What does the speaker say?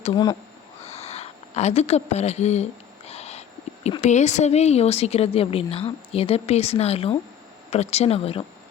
தோணும். அதுக்கு பிறகு பேசவே யோசிக்கிறது எப்படின்னா, எதை பேசினாலும் பிரச்சனை வரும்.